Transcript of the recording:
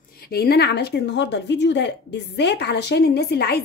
لأن أنا عملت النهارده الفيديو ده بالذات علشان الناس اللي عايزه.